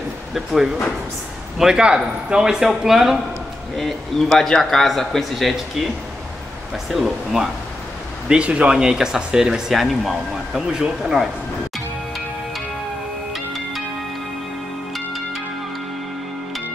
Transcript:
Depois, viu? Molecada, então esse é o plano. Invadir a casa com esse jet aqui. Vai ser louco, mano. Deixa o joinha aí que essa série vai ser animal, mano. Tamo junto, é nóis.